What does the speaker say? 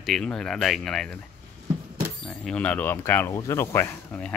Tiếng rồi đã đầy ngày này rồi này. Đấy, hôm nào độ ẩm cao là hút rất là khỏe.